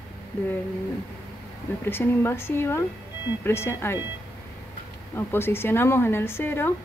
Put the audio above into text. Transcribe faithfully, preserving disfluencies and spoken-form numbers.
De la expresión invasiva, expresión, ahí. Nos posicionamos en el cero.